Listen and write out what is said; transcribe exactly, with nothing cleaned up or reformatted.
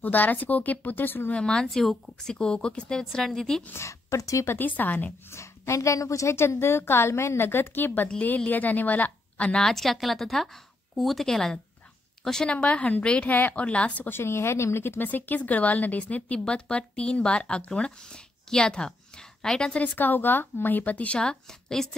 तो दारा शिकोह के पुत्र सुलेमान शिकोह को किसने शरण दी थी? पृथ्वीपति शाह ने। नाइन्टी नाइन में पूछा है चंद काल में नगद के बदले लिया जाने वाला अनाज क्या कहलाता था? कूत कहलाता था। Question number hundred है और लास्ट क्वेश्चन ये है, निम्नलिखित में से किस गढ़वाल नरेश ने तिब्बत पर तीन बार आक्रमण किया था? राइट आंसर इसका होगा महीपति शाह। तो इस।